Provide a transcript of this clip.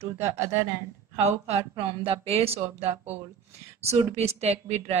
to the other end? How far from the base of the pole should we stake be drive?